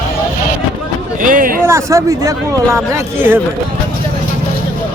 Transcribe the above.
ওরা ছবি দিয়ে কোনো লাভ নাই, কি হবে?